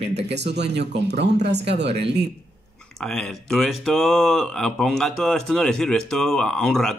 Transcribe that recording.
Que su dueño compró un rascador en línea. A ver, tú esto, para un gato esto no le sirve, esto a un ratón.